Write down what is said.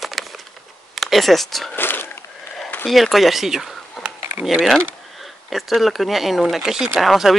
Es esto. Y el collarcillo. ¿Ya vieron? Esto es lo que venía en una cajita. Vamos a abrir.